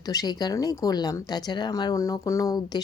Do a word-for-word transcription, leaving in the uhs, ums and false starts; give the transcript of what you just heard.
তো সেই কারণেই করলাম, তাছাড়া আমার অন্য কোনো উদ্দেশ্য।